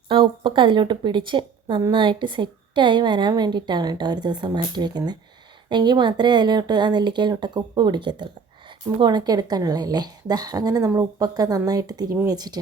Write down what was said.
ആ ഉപ്പൊക്കെ അതിലോട്ട് പിടിച്ച് നന്നായിട്ട് സെറ്റായി വരാൻ വേണ്ടിയിട്ടാണ് കേട്ടോ ഒരു ദിവസം മാറ്റി വെക്കുന്നത്. എങ്കിൽ മാത്രമേ അതിലോട്ട് ആ നെല്ലിക്കയിലോട്ടൊക്കെ ഉപ്പ് പിടിക്കത്തുള്ളൂ. നമുക്ക് ഉണക്കിയെടുക്കാനുള്ളതല്ലേ. ദാ അങ്ങനെ നമ്മൾ ഉപ്പൊക്കെ നന്നായിട്ട് തിരുമ്മി വെച്ചിട്ടുണ്ട്.